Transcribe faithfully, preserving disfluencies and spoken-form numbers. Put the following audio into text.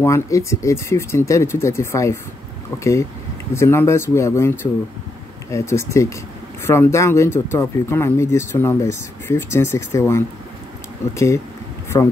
One eighty-eight fifteen thirty-two thirty-five. Okay, it's the numbers we are going to uh, to stick. From down going to top, you come and meet these two numbers, fifteen sixty-one. Okay, from.